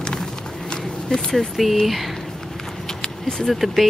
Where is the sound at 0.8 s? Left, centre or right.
Left.